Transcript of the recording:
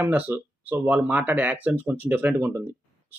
So వాళ్ళు మాట్లాడే accents కొంచెం డిఫరెంట్గా ఉంటుంది.